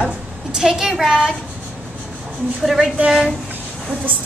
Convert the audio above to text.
You take a rag and you put it right there with the